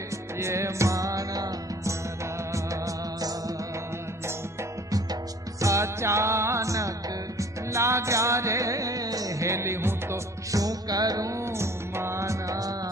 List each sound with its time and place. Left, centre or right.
0.3 s music: right
5.5 s music: right
10.6 s music: right
11.5 s music: right